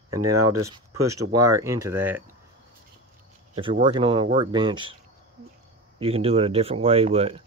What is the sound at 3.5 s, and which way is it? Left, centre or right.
Speech, centre.